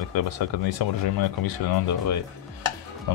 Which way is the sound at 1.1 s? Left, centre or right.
Left.